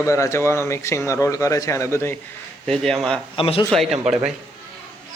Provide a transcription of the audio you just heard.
બરાબર, આ ચવાણું મિક્સિંગમાં રોલ કરે છે અને બધું જે જે આમાં શું શું આઈટમ પડે ભાઈ?